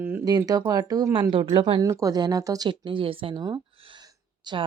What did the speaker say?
దీంతో పాటు మన దొడ్లో పండిన పుదీనాతో చట్నీ చేశాను.